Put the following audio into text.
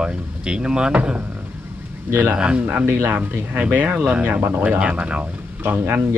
Rồi chỉ nó mến. Vậy là anh đi làm thì hai bé lên nhà bà nội ở. Nhà bà nội. Còn anh.